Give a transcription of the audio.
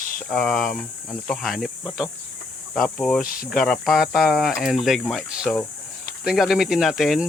Ano to, hanip ba to? Tapos garapata and leg mites. So ito yung gagamitin natin.